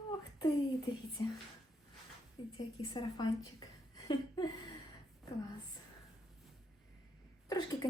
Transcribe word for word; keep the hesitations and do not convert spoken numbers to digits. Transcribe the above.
Ох ти, дивіться. Дивіться, який сарафанчик. Клас. Трошки,